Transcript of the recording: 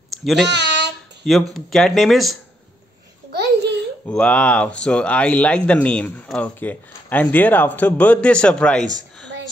Your cat name is? Goldie. Wow, so I like the name. Okay, and thereafter birthday surprise.